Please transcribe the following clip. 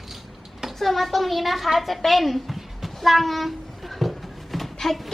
ส่วนมาตรงนี้นะคะจะเป็น ลัง แพ็กเก